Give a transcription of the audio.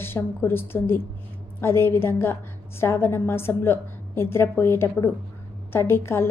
వర్షం కురుస్తుంది. అదేవిధంగా శ్రావణ మాసంలో నిద్రపోయేటప్పుడు తడి కాళ్ళ.